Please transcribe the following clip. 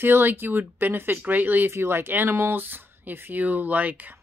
Feel like you would benefit greatly if you like animals, if you like